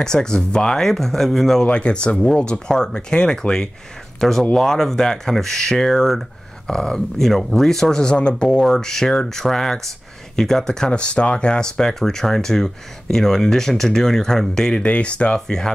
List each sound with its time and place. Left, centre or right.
0.0 s speech: centre
1.7 s speech: left
10.9 s speech: left
15.4 s speech: centre